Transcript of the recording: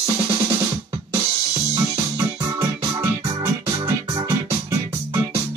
(no speech)